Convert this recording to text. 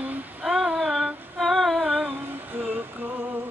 Untukku.